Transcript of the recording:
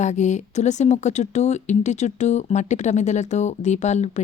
అలాగే తులసి మొక్క చుట్టూ, ఇంటి చుట్టూ మట్టి ప్రమిదలతో దీపాలు.